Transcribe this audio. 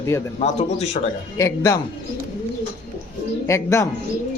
দিয়ে দেন। মাত্র 2500 টাকা। একদম একদম।